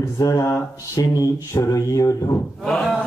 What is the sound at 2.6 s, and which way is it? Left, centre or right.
Speech, centre.